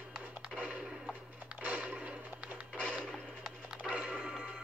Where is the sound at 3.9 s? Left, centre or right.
Right.